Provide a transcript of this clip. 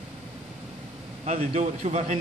هذه دور، شوف الحين.